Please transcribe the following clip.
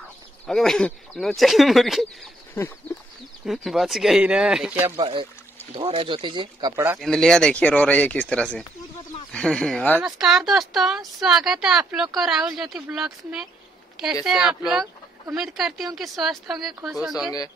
अरे भाई नोचे की मुर्गी बच गई ना। देखिए अब धो रहे ज्योति जी कपड़ा पहन लिया, देखिए रो रही है किस तरह से। नमस्कार दोस्तों, स्वागत है आप लोग को राहुल ज्योति ब्लॉग्स में। कैसे हैं आप लोग? उम्मीद करती हूँ कि स्वस्थ होंगे, खुश होंगे।